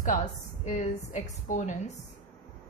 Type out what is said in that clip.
Discuss is exponents.